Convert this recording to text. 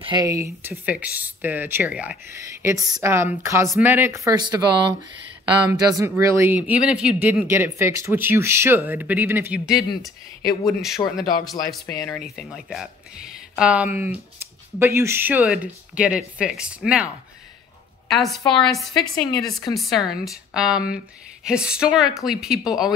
Pay to fix the cherry eye. It's cosmetic, first of all. Doesn't really, even if you didn't get it fixed, which you should, but even if you didn't, it wouldn't shorten the dog's lifespan or anything like that. But you should get it fixed. Now, as far as fixing it is concerned, historically, people always